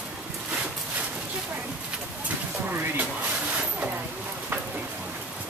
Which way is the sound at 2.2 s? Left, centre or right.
Right.